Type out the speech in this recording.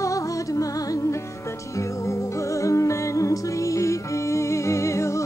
Madman, that you were mentally ill.